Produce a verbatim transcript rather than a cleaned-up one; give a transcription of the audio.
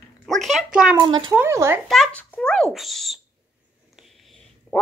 We can't climb on the toilet. That's gross.